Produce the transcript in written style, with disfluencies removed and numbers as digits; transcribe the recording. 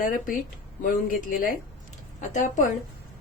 पीठ मळून घेतलेलं आहे. आता आपण